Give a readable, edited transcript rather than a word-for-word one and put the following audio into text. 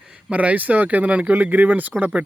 మరి రైతు సేవా కేంద్రానికి వెళ్ళి గ్రీవెన్స్ కూడా.